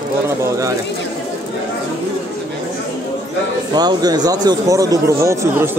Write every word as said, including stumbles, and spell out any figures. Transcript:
Сборна България. Това е организация от хора доброволци, обръщам.